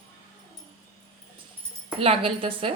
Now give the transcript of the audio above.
लागल तसं.